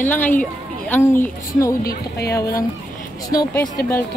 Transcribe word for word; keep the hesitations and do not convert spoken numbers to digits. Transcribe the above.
Lang ay ang snow dito kaya walang snow festival.